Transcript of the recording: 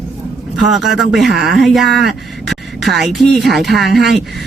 พ่อก็ต้องไปหาให้ย่า ขายที่ขายทางให้